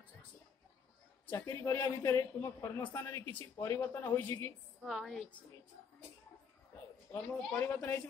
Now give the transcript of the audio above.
ଚାକିରି କରିବା ଭିତରେ ତୁମ କର୍ମସ୍ଥାନରେ କିଛି ପରିବର୍ତ୍ତନ ହୋଇଛି କି? ହଁ, ହେଇଛି। କର୍ମ ପରିବର୍ତ୍ତନ ହେଇଛି।